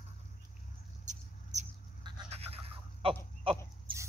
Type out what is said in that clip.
Oh, oh.